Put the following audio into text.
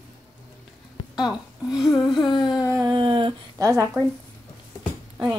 Oh. That was awkward. Okay.